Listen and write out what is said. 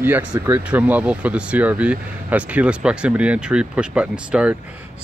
EX is a great trim level for the CR-V, has keyless proximity entry, push button start,